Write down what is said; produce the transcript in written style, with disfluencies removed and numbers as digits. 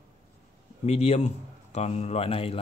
medium, còn loại này là.